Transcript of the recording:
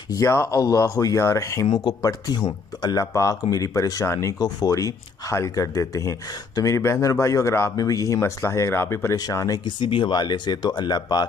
या अल्लाह या रहीमू को पढ़ती हूँ तो अल्लाह पाक मेरी परेशानी को फौरी हल कर देते हैं। तो मेरी बहन और भाइयों, अगर आप में भी यही मसला है, अगर आप भी परेशान हैं किसी भी हवाले से, तो अल्लाह पाक।